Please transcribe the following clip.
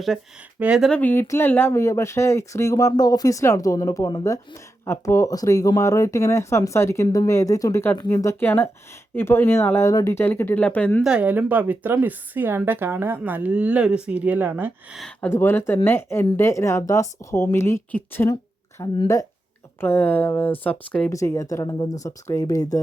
പക്ഷേ വേദയുടെ വീട്ടിലല്ല, പക്ഷേ ശ്രീകുമാറിന്റെ ഓഫീസിലാണ് തോന്നുന്നു പോണത്. അപ്പോൾ ശ്രീകുമാറുമായിട്ട് ഇങ്ങനെ സംസാരിക്കുന്നതും വേദയെ ചൂണ്ടിക്കാട്ടുന്നതൊക്കെയാണ് ഇപ്പോൾ. ഇനി നാളെ അതിന് ഡീറ്റെയിൽ കിട്ടിയിട്ടില്ല. അപ്പോൾ എന്തായാലും പവിത്ര മിസ് ചെയ്യാണ്ട് കാണുക, നല്ലൊരു സീരിയലാണ്. അതുപോലെ തന്നെ എന്റെ രാധാസ് ഹോമിലി കിച്ചനും കണ്ട് സബ്സ്ക്രൈബ് ചെയ്യാത്തവരാണെങ്കിൽ ഒന്ന് സബ്സ്ക്രൈബ് ചെയ്ത്.